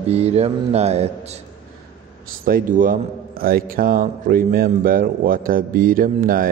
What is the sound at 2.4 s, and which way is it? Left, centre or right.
A man's voice, right.